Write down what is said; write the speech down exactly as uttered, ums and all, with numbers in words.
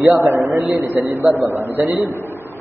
Guyyaa kana nallee isaniin barbaadaan isaniin.